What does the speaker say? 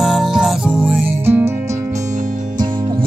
Life away.